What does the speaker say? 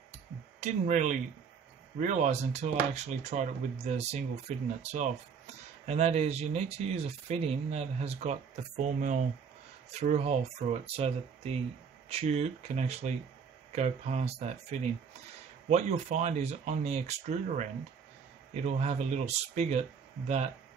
didn't really realize until I actually tried it with the single fitting itself, and that is you need to use a fitting that has got the 4mm through hole through it so that the tube can actually go past that fitting. What you'll find is on the extruder end, it'll have a little spigot that